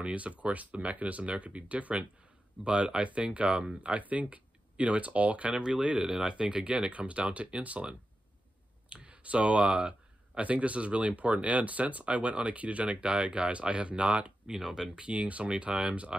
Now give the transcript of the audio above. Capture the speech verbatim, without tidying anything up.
Of course, the mechanism there could be different, but I think, um, I think, you know, it's all kind of related. And I think, again, it comes down to insulin. So, uh, I think this is really important. And since I went on a ketogenic diet, guys, I have not, you know, been peeing so many times.